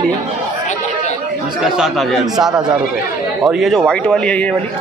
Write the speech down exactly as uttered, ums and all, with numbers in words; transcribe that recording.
इसका सात हजार. सात हज़ार रुपये. और ये जो वाइट वाली है, ये वाली?